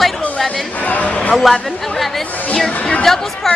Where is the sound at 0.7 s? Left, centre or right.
Left.